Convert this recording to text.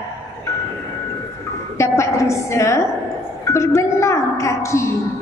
Dapat rusa berbelang kaki.